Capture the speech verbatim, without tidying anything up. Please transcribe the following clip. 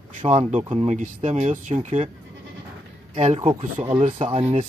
Şu an dokunmak istemiyoruz çünkü el kokusu alırsa annesi.